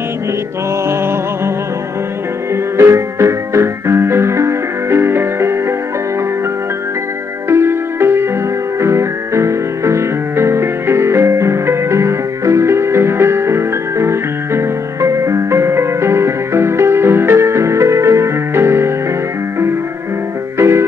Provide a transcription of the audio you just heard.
Guitar.